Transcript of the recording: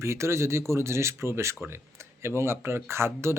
ভিতরে যদি কোনো জিনিস প্রবেশ করে এবং আপনার খাদ্য।